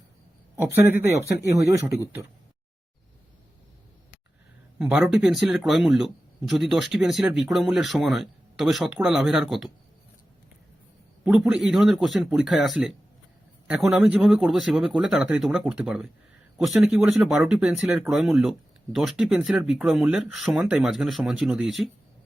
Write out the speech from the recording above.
Option এতে, তাই option A হয়ে যাবে সঠিক উত্তর। 12টি পেন্সিলের ক্রয় মূল্য যদি 10টি পেন্সিলের বিক্রয় মূল্যের সমান হয়, তবে শতকরা লাভের হার কত? পুরোপুরি এই ধরনের কোশ্চেন পরীক্ষায় আসলে এখন আমি যেভাবে করবো সেভাবে করলে তাড়াতাড়ি তোমরা করতে পারবে। কোশ্চেনে কি বলেছিল? 12টি পেন্সিলের ক্রয় মূল্য 10টি পেন্সিলের বিক্রয় মূল্যের সমান, তাই মাঝখানে সমান চিহ্ন দিয়েছি।